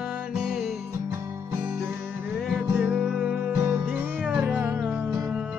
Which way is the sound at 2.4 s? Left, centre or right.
Centre.